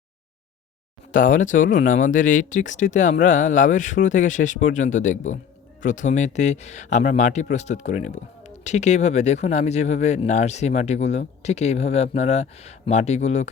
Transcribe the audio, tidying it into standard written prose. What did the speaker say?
তাহলে চলুন আমাদের এই ট্রিক্সটিতে আমরা লাউয়ের শুরু থেকে শেষ পর্যন্ত দেখব। প্রথমেতে আমরা মাটি প্রস্তুত করে নেব। ঠিক এইভাবে দেখুন, আমি যেভাবে নাড়ছি মাটিগুলো, ঠিক এইভাবে আপনারা মাটিগুলোকে।